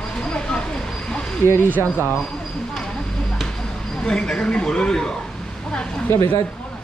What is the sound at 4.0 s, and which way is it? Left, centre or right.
Speech, centre.